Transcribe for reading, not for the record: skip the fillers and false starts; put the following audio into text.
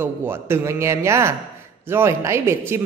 Của từng anh em nhá. Rồi, nãy bệt chim.